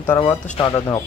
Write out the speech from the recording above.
తర్వాత స్టార్ట్ అవుతుంది.